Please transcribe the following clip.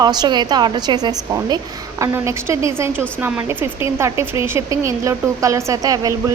ఫాస్ట్గా అయితే ఆర్డర్ చేసేసుకోండి. And next design చూస్తున్నామండి. 1530 free shipping. ఇందులో టూ కలర్స్ అయితే అవైలబుల్.